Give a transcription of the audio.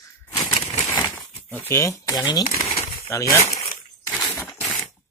Oke, yang ini kita lihat.